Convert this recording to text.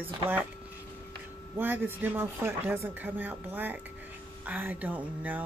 Is black. Why this Demofut doesn't come out black, I don't know.